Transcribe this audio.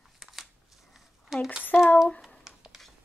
Like so.